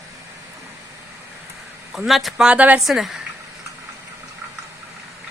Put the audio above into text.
Kolunu açık bana da versene.